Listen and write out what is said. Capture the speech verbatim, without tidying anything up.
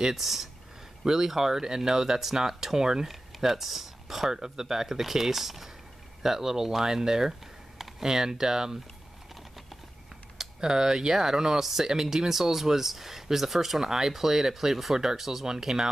It's really hard, and no, that's not torn. That's part of the back of the case, that little line there. And um, uh, yeah, I don't know what else to say. I mean, Demon's Souls was, it was the first one I played. I played it before Dark Souls one came out.